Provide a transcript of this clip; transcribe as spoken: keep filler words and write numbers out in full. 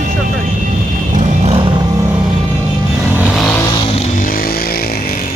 Еще.